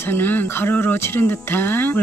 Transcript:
저는 가로로 지른 듯한.